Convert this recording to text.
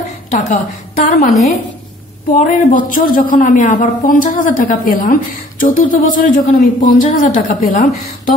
টাকা। তার মানে পরের বছর যখন আমি আবার 50,000 টাকা পেলাম, চতুর্থ বছরে যখন আমি 50,000 টাকা পেলাম,